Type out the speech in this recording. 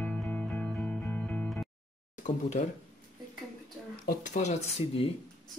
Komputer. Computer. Odtwarzacz CD.